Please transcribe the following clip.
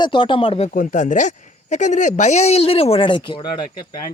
ತೋಟ ಮಾಡಬೇಕು ಅಂತಂದರೆ, ಯಾಕಂದರೆ ಭಯ ಇಲ್ದೇ ಓಡಾಡೋಕ್ಕೆ. ಓಡಾಡಕ್ಕೆ ಪ್ಯಾಂಟ್.